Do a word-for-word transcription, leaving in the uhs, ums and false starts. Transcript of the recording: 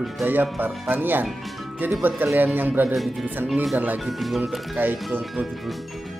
Budidaya Pertanian. Jadi buat kalian yang berada di jurusan ini dan lagi bingung terkait contoh judul.